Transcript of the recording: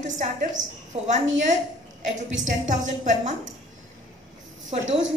To startups for 1 year at rupees 10,000 per month. For those who